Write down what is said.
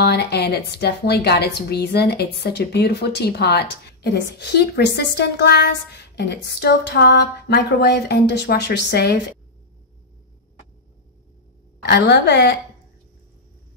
And it's definitely got its reason. It's such a beautiful teapot. It is heat resistant glass and it's stovetop, microwave, and dishwasher safe. I love it.